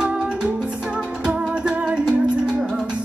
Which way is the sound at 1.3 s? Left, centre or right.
Centre.